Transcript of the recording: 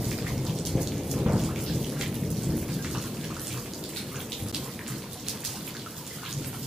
(no speech)